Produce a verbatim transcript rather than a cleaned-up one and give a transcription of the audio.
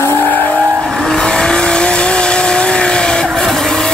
(no speech)